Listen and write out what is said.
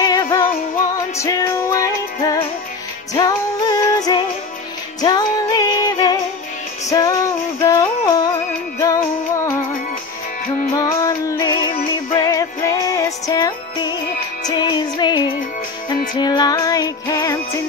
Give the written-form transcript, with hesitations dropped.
Ever want to wake up, don't lose it, don't leave it. So go on, go on. Come on, leave me breathless, tempt me, tease me until I can't.